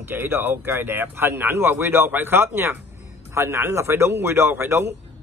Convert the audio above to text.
Chỉ đồ ok đẹp, hình ảnh và video phải khớp nha, hình ảnh là phải đúng, video phải đúng.